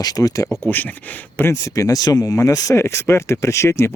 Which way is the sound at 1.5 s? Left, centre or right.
Left.